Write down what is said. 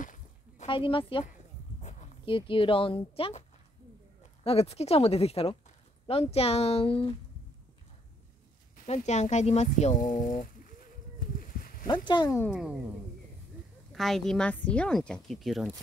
帰りますよ。救急ロンちゃん。なんか月ちゃんも出てきたろ。ロンちゃん。ロンちゃん帰りますよ。ロンちゃん。帰りますよ、ロンちゃん。救急ロンちゃん。